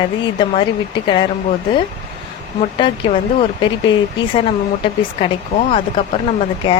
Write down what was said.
இதை மாதிரி விட்டு கிளறும்போது முட்டைக்கு வந்து ஒரு பெரிய பெரிய பீஸாக நம்ம முட்டை பீஸ் கிடைக்கும். அதுக்கப்புறம் நம்ம அந்த